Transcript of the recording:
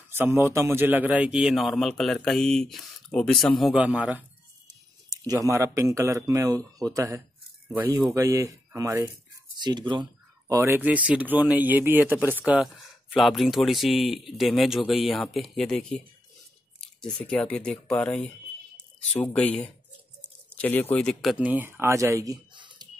संभवतः मुझे लग रहा है कि ये नॉर्मल कलर का ही ओबिसम होगा हमारा, जो हमारा पिंक कलर में होता है वही होगा ये हमारे सीड ग्रोन। और एक ये सीड ग्रोन है ये भी है, तो पर इसका फ्लावरिंग थोड़ी सी डैमेज हो गई है यहाँ पे। ये देखिए, जैसे कि आप ये देख पा रहे हैं, ये सूख गई है। चलिए कोई दिक्कत नहीं है, आ जाएगी।